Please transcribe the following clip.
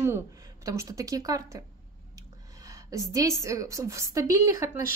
Потому что такие карты. Здесь в стабильных отношениях.